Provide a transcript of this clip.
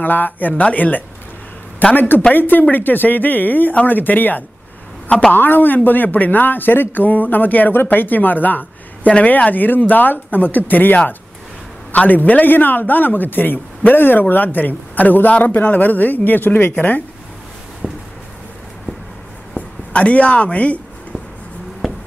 என்றால் இல்லை. தனக்கு பைத்தியம் பிடிக்க செய்தி அவனுக்கு தெரியாது. அப்போ ஆணவம் என்பதும் எப்படின்னா செருக்கும் நமக்கு ஏறக்குறைய பைத்தியம் மாதிரி தான். எனவே அது இருந்தால் நமக்கு தெரியாது, அது விலகினால்தான் நமக்கு தெரியும், விலகுகிற பொழுதுதான் தெரியும். அதுக்கு உதாரணம் பின்னால் வருது, இங்கே சொல்லி வைக்கிறேன். அறியாமை.